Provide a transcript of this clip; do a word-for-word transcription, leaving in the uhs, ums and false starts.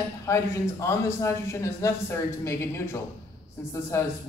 Hydrogens on this nitrogen is necessary to make it neutral. Since this has